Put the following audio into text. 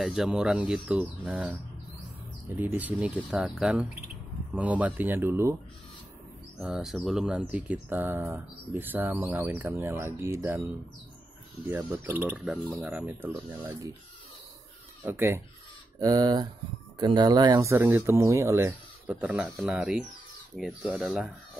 Jamuran gitu. Nah, jadi di sini kita akan mengobatinya dulu sebelum nanti kita bisa mengawinkannya lagi dan dia bertelur dan mengarami telurnya lagi. Oke, kendala yang sering ditemui oleh peternak kenari yaitu adalah